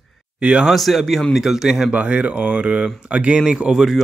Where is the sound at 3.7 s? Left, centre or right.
Centre.